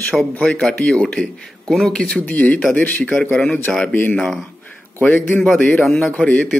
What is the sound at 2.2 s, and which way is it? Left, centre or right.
Speech, left.